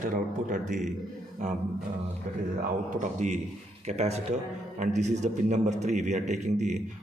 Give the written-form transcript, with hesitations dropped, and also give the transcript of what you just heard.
Output at the that is the output of the capacitor, and this is the pin number 3. We are taking the